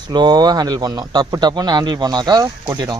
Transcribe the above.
ஸ்லோவாக ஹேண்டில் பண்ணணும். டப்பு டப்புன்னு ஹேண்டில் பண்ணாக்கா கொட்டிடும்.